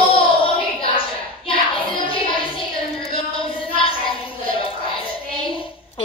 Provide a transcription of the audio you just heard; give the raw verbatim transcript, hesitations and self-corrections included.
Oh, okay, gotcha. Yeah, is it okay if I just take them through though? Because it's not technically like a private thing.